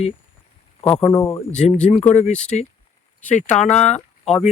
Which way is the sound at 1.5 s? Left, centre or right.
Left.